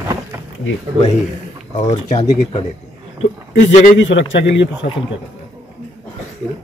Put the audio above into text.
जी। वही है, और चांदी के कड़े। तो इस जगह की सुरक्षा के लिए प्रशासन क्या करता है?